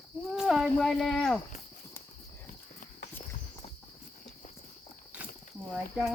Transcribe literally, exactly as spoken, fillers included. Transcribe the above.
เมื่อยเมื่อยแล้ว เมื่อยจัง.